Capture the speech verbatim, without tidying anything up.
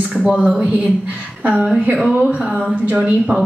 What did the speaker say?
Ka bol lo hi in he o Johnny Pau.